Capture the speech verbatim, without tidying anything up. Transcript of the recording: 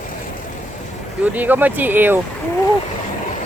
อยู่ดีก็มาจี้เอว